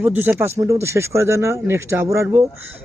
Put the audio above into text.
2-4-5 মিনিটের মতো শেষ করা যায় না, নেক্সট আবার আসবো।